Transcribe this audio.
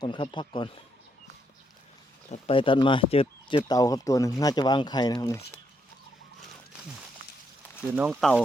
ก่อนครับพักก่อน ตัดไปตัดมาเจอเต่าครับตัวหนึ่งน่าจะวางไข่นะครับนี่ เจอน้องเต่า